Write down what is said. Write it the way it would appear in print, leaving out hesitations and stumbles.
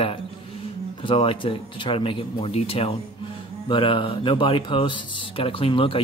Because I like to try to make it more detailed. But no body posts. It's got a clean look. I